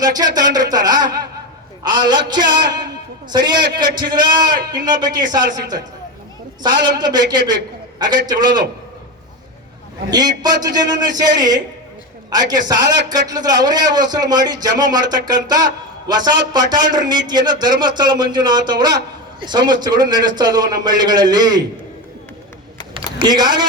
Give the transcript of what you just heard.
ಲಕ್ಷ ತಗೊಂಡಿರ್ತಾರ. ಆ ಲಕ್ಷ ಸರಿಯಾಗಿ ಕಟ್ಟಿದ್ರ ಇನ್ನೊಬ್ಬಕ್ಕೆ ಸಾಲ ಸಿಗ್ತದೆ. ಸಾಲ ಅಂತೂ ಬೇಕೇ ಬೇಕು, ಅಗತ್ಯಗಳದು. ಈ 20 ಜನನು ಸೇರಿ ಆಕೆ ಸಾಲ ಕಟ್ಲಿದ್ರೆ ಅವರೇ ವಸೂಲು ಮಾಡಿ ಜಮಾ ಮಾಡ್ತಕ್ಕಂಥ ಹೊಸ ಪಠಾಣ್ರ ನೀತಿಯನ್ನ ಧರ್ಮಸ್ಥಳ ಮಂಜುನಾಥ್ ಅವರ ಸಂಸ್ಥೆಗಳು ನಡೆಸ್ತಾ ಇದಾವೆ ನಮ್ಮ ಹಳ್ಳಿಗಳಲ್ಲಿ. ಈಗಾಗಲೇ.